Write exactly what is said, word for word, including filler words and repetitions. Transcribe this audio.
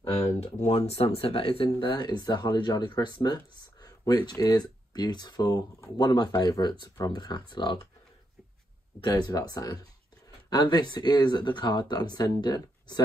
And one stamp set that is in there is the Holly Jolly Christmas, which is beautiful. One of my favourites from the catalogue. Goes without saying. And this is the card that I'm sending. So